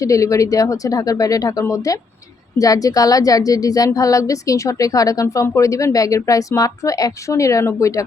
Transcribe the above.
Delivery দেওয়া হচ্ছে ঢাকার বাইরে, ঢাকার মধ্যে। যার যে কালার, যার যে ডিজাইন ভালো লাগবে, স্ক্রিনশট রেখে অর্ডার কনফার্ম করে দিবেন। ব্যাগের প্রাইস মাত্র 199 টাকা।